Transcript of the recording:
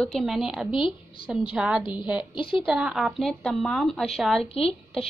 कि मैंने अभी समझा दी है। इसी तरह आपने तमाम अशार की।